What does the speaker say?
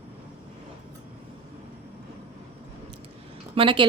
మనకి.